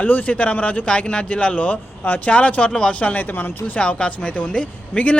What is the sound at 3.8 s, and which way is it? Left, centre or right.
Speech, left.